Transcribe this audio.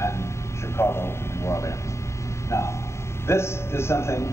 Chicago, and New Orleans. Now, this is something.